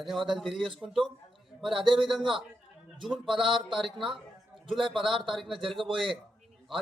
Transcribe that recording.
ధన్యవాదాలు తెలియజేసుకుంటూ, మరి అదేవిధంగా జూన్ 16 తారీఖున, జూలై 16 తారీఖున జరగబోయే.